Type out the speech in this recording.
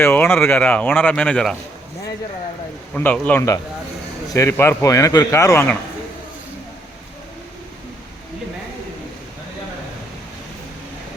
Owner இருக்காரா? ஓனரா மேனேஜரா? உண்டா? உள்ள உண்டா? சரி பார்ப்போம். எனக்கு ஒரு கார் வாங்கணும்.